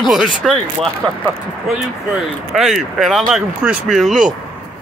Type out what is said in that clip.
Straight. Wow. What you crazy? Hey, and I like them crispy and little.